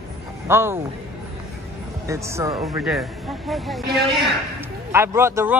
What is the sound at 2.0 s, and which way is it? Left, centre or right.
Speech, centre.